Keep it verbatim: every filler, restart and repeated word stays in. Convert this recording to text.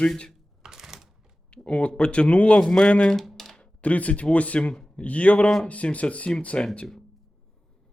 От, потягнула в мене тридцять вісім євро сімдесят сім центів.